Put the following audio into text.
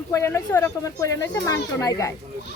করে নইছে, ওরকমের করে নইছে, মাংস নাই গায়ে।